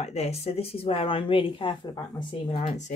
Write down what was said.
Like this. So this is where I'm really careful about my seam allowances.